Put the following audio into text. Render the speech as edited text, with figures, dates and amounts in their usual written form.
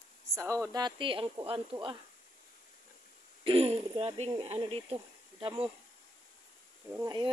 Sa dati ang kuan to ah. Grabing ano dito, damo. Pero ngayon.